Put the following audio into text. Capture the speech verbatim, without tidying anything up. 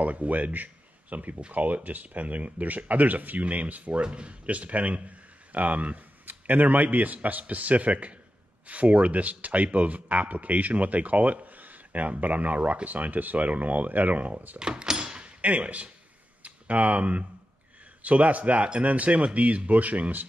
Wedge, some people call it, just depending. There's, there's a few names for it, just depending. Um, and there might be a, a specific for this type of application, what they call it. Um, but I'm not a rocket scientist, so I don't know all, I don't know all that stuff. Anyways, um, so that's that. And then same with these bushings.